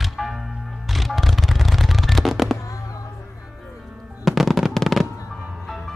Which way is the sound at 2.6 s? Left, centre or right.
Left.